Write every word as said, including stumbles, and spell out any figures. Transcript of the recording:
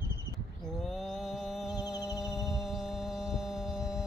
ఓ.